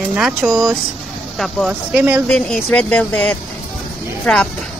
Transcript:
Nachos. Tapos, kay Melvin is red velvet frap.